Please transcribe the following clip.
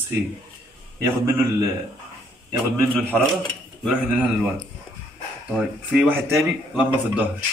التسخين، ياخد منه الحرارة ويروح ينقلها للورق. طيب في واحد تاني لمبة في الظهر.